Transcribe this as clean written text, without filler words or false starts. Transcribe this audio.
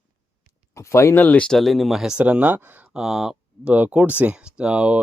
Final ಲಿಸ್ಟಲ್ಲಿ ನಿಮ್ಮ ಹೆಸರನ್ನು ಕೂಡಿಸಿ.